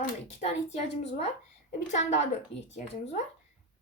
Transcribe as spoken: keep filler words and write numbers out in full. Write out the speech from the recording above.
Da iki tane ihtiyacımız var. Ve bir tane daha dörtlü ihtiyacımız var.